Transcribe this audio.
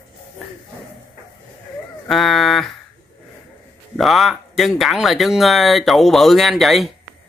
Đó, chân cẳng là chân trụ bự nha anh chị.